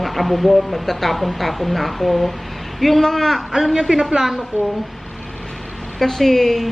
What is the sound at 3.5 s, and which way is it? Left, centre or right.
Speech, centre.